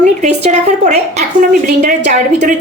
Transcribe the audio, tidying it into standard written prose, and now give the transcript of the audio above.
Minute রেস্টে রাখার পরে এখন আমি ব্লেন্ডারের জারের ভিতরে।